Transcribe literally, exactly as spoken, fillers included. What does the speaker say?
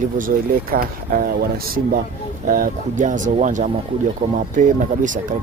Ilivyozoeleka uh, wanasimba uh, kujaza uwanja ama kuja kwa mapema kabisa.